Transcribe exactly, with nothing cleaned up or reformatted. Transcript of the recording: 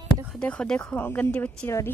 देखो देखो देखो, गंदी बच्ची रो रही।